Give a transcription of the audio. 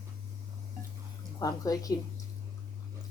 ความเคยชิน